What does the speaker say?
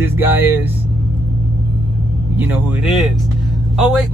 This guy is. You know who it is. Oh wait,